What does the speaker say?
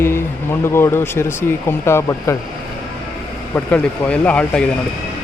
Mundgod, Sirsi, Kumta, Bhatkal depot ಎಲ್ಲ halt ಆಗಿದೆ ನೋಡಿ.